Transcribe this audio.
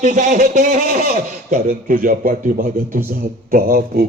तुझा होतो, कारण तुझ्या पाठीमाग तुझा बाप.